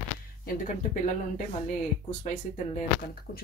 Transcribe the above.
ఎందుకంటే పిల్లలు ఉంటే మళ్ళీ ఎక్కువ స్పైసీ తినలేరు కనుక కొంచెం.